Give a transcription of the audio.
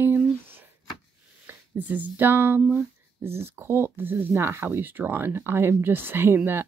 This is Dom. This is Colt. This is not how he's drawn. I am just saying that.